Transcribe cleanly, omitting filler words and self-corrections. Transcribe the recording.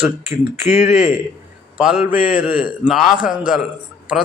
கீழே பல்வேறு நாகங்கள்.